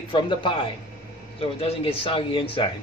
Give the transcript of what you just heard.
From the pie, so it doesn't get soggy inside.